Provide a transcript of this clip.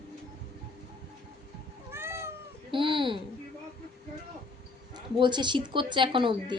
হুম, বলছে শীত করছে এখন অবধি।